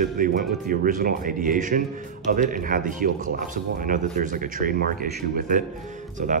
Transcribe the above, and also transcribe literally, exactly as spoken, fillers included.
They went with the original ideation of it and had the heel collapsible. I know that there's like a trademark issue with it, so that's